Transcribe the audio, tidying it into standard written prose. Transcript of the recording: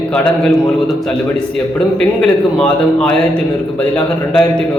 கடன்கள் முழுவதும் தள்ளுபடி செய்யப்படும். பெண்களுக்கு மாதம் 1500க்கு பதிலாக 2500.